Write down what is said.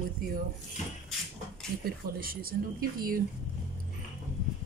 With your liquid polishes, and it'll give you.